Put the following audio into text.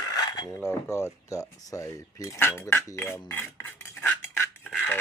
ทีนี้เราก็จะใส่พริกหอมกระเทียม ลงไป